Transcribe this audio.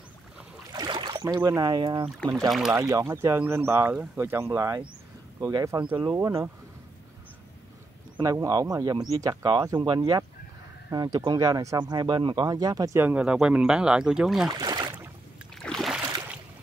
Mấy bữa nay mình trồng lại dọn hết trơn lên bờ rồi trồng lại, rồi gãy phân cho lúa nữa. Bữa nay cũng ổn rồi, giờ mình chỉ chặt cỏ xung quanh giáp chục con rau này xong, hai bên mà có giáp hết trơn rồi là quay mình bán lại cô chú nha.